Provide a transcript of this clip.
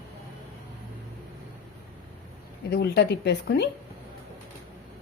ఇది ఉల్టా తిప్పేసుకుని.